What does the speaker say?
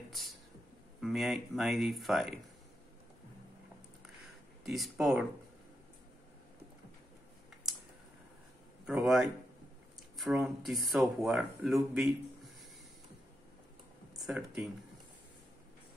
MIDI file. This port provide from the software LoopBe 13.